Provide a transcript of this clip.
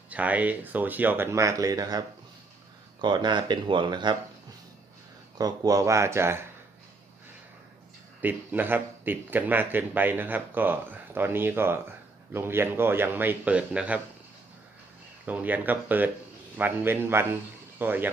ใช้โซเชียลกันมากเลยนะครับ ก็น่าเป็นห่วงนะครับ ก็กลัวว่าจะ ติดนะครับ ติดกันมากเกินไปนะครับ ก็ตอนนี้ก็โรงเรียนก็ยังไม่เปิดนะครับ โรงเรียนก็เปิดวันเว้นวันก็ยัง